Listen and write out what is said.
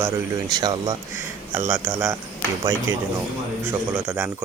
রইল ইনশাআল্লাহ। আল্লাহ তাআলা প্রিয় ভাইকে যেন সফলতা দান।